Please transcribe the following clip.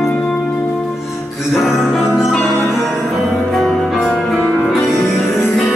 그대와 나의.